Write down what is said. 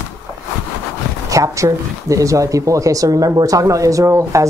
Capture the Israelite people. Okay, so remember, we're talking about Israel as